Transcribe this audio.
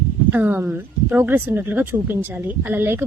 Progress ఉన్నట్లుగా చూపించాలి. అలా లేక.